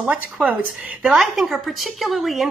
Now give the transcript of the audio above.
Select quotes that I think are particularly